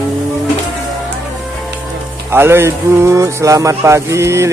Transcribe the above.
Halo Ibu, selamat pagi.